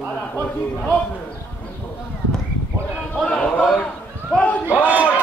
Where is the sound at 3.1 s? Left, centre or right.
Centre.